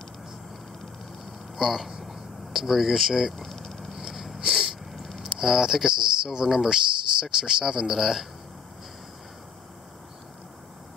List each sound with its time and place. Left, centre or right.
1.6 s speech: centre
3.3 s vehicle: centre
4.1 s a sound: centre
5.3 s speech: centre